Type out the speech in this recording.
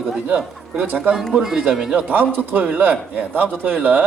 거든요. 그리고 잠깐 홍보를 드리자면요. 다음 주 토요일 날, 예, 다음 주 토요일 날.